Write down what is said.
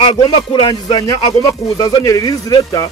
Agomba kurangizanya, agomba kuza azanye release letter.